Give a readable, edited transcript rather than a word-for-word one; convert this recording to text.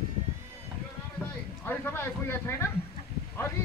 अहिलेसम्म आइपुगेका छैनन्। अघि।